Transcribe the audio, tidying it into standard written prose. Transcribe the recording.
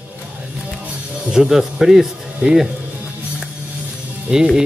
Judas Priest и.